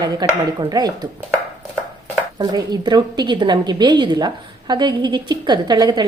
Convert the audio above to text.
ಹಾಗೆ ಕಟ್ ಮಾಡಿಕೊಂಡ್ರೆ ಆಯಿತು. ಅಂದರೆ ಇದರೊಟ್ಟಿಗೆ ಇದು ನಮಗೆ ಬೇಯುವುದಿಲ್ಲ, ಹಾಗಾಗಿ ಹೀಗೆ ಚಿಕ್ಕದು ತೆಳ್ಳಗೆ.